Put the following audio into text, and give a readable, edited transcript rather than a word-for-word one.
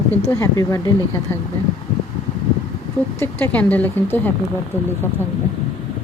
কিন্তু happy birthday লেখা থাকবে। প্রত্যেকটা ক্যান্ডেলে কিন্তু হ্যাপি বার্থডে লেখা থাকবে।